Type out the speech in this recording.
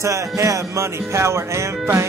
To have money, power, and fame.